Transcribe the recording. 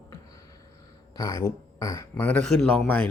ถ่ายปุ๊บ มันก็จะขึ้นลองใหม่